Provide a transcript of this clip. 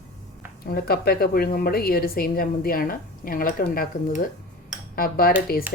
നമ്മൾ കപ്പയൊക്കെ പുഴുങ്ങുമ്പോൾ ഈ ഒരു സെയിം ചമ്മന്തിയാണ് ഞങ്ങളൊക്കെ ഉണ്ടാക്കുന്നത്. അപാര ടേസ്റ്റ്.